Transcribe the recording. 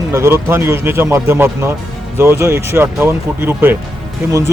नगरोत्थान योजनेच्या माध्यमातून जवळजवळ 158 कोटी रुपये हे मंजूर.